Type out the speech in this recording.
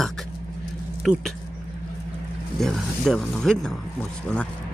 Так, тут, де воно видно? Ось вона.